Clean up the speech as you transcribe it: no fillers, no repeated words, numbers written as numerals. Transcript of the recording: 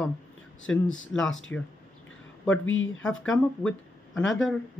Since last year. But we have come up with another